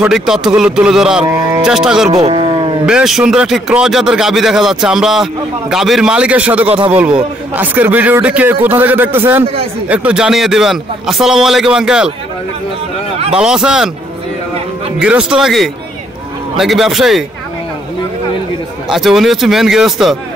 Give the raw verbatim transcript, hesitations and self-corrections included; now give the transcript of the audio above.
সঠিক তথ্যগুলো তুলে ধরার চেষ্টা করব। বেশ সুন্দর একটি ক্রস জাতের গাভী দেখা যাচ্ছে, আমরা গাভীর মালিকের সাথে কথা বলবো। আজকের ভিডিওটি কে কোথা থেকে দেখতেছেন একটু জানিয়ে দিবেন। আসসালামু আলাইকুম আঙ্কেল, ভালো আছেন? গৃহস্থ নাকি নাকি ব্যবসায়ী? আচ্ছা, উনি হচ্ছে মেন গৃহস্থ।